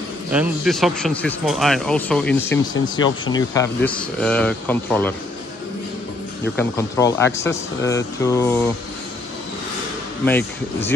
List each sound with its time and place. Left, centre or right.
0.3 s speech: centre
6.5 s speech: centre
10.2 s speech: centre